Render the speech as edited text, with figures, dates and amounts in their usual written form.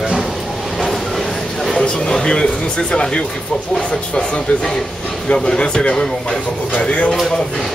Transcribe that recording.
Eu só não rio, não sei se ela riu, que foi pura satisfação, pensei que o Bragança levou meu marido pra putaria, ou eu falo assim.